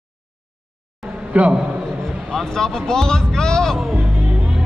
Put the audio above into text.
Go. Unstoppable, let's go!